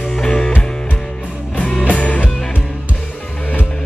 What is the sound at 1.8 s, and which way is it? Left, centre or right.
Music, left.